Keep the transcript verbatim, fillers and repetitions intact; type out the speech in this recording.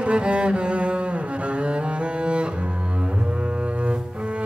(no speech)